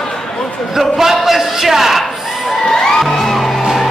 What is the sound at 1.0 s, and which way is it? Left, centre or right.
A man's voice, centre.